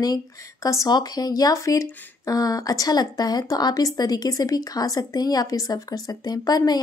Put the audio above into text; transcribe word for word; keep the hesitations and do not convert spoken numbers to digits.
का शौक़ है या फिर आ, अच्छा लगता है तो आप इस तरीके से भी खा सकते हैं या फिर सर्व कर सकते हैं। पर मैं।